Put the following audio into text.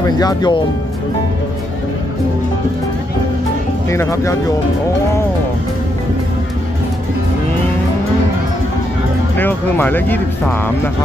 เป็นญาติโยม นี่นะครับญาติโยมโอ้ นี่ก็คือหมายเลข23นะครับ